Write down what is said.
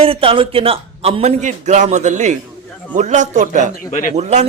ತಾಲೂಕಿನ ಅಮ್ಮನಗಿ ಗ್ರಾಮದಲ್ಲಿ ಮುಲ್ಲಾ ತೋಟ ಮುಲ್ಲಾನಿ.